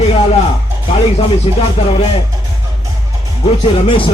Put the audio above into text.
ಕಾಳಿಂಗಸ್ವಾಮಿ ಸಿದ್ಧಾರ್ಥರವರೇ, ಗೂಚಿ Ramesh.